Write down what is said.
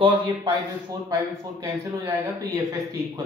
Because ये pi by 4 pi by 4 cancel हो जाएगा तो ये fs के इक्वल।